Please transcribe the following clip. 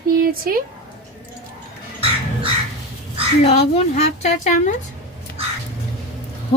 নিয়েছি, লবণ হাফ চা চামচ।